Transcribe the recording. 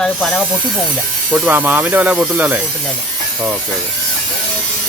പലക പൊട്ടി പോകില്ല. പൊട്ടു, ആ മാവിന്റെ വില പൊട്ടില്ല അല്ലേ? പൊട്ടില്ലല്ലോ. Okay okay.